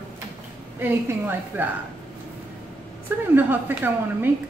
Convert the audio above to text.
anything like that. So I don't even know how thick I want to make